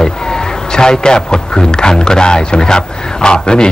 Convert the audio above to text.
ใช้แก้ผดผื่นคันก็ได้ใช่ไหมครับอ๋อและมี